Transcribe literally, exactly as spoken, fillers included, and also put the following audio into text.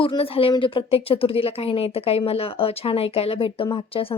पूर्ण झाले. म्हणजे प्रत्येक चतुर्थीला काही नाही तर काही मला छान ऐकायला भेटतं. मागच्या.